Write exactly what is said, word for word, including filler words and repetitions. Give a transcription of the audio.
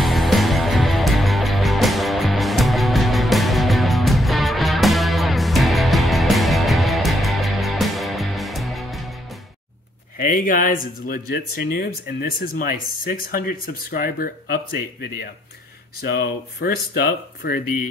Hey guys, it's Legit Sir Noobs, and this is my six hundred subscriber update video. So first up, for the